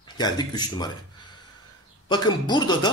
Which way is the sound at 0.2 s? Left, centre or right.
Centre.